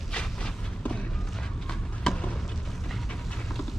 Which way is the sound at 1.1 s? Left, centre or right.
Centre.